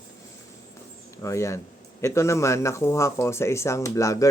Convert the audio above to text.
O, yan. Ito naman, nakuha ko sa isang vlogger.